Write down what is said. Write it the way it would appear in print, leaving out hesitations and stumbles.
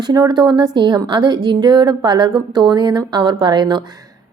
മനുഷ്യനോട് തോന്നുന്ന സ്നേഹം അത് ജിന്റോയോടും പലർക്കും തോന്നിയെന്നും അവർ പറയുന്നു.